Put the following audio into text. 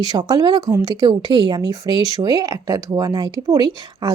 সকালবেলা ঘুম থেকে উঠেই আমি ফ্রেশ হয়ে একটা ধোয়া নাইটি পরেই।